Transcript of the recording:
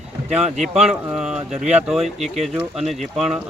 ત્યાં જે પણ જરૂરિયાત હોય એ કહેજો અને જે પણ.